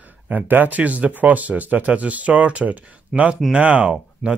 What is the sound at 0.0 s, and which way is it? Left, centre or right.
Speech, right.